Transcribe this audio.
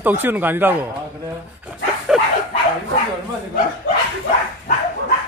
똥 치우는 거 아니라고. 아, 그래요? 아, 인건비 얼마 지금?